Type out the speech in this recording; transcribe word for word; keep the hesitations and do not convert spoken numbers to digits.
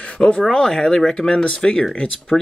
Overall, I highly recommend this figure. It's pretty